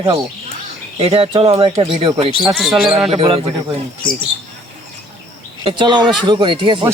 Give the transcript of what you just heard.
দেখাবো এটা। চলো আমরা একটা ভিডিও করি, ঠিক আছে? আচ্ছা চলো, আমরা একটা ব্লগ ভিডিও করে নিই। ঠিক আছে, চলো আমরা শুরু করি, ঠিক আছে?